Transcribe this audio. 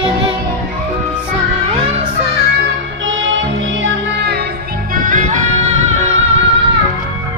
Sayang.